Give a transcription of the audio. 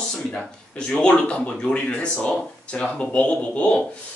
소스입니다. 그래서 요걸로 또 한번 요리를 해서 제가 한번 먹어보고.